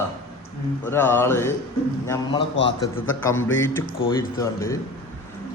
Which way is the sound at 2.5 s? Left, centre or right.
Left.